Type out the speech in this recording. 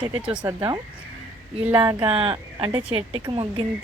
అయితే చూసేద్దాం. ఇలాగా అంటే చెట్టుకి మొగ్గిన.